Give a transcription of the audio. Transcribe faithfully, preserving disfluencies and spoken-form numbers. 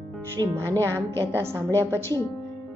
શ્રી માને આમ કહેતા સાંભળ્યા પછી.